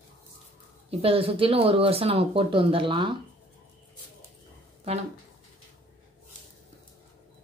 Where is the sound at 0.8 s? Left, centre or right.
Right.